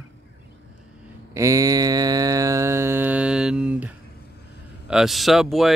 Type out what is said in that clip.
And a Subway.